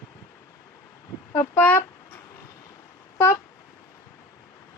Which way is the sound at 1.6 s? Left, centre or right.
Left.